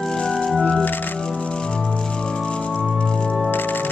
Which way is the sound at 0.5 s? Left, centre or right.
Left.